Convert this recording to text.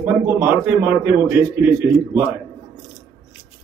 दुश्मन को मारते मारते वो देश के लिए शहीद हुआ है।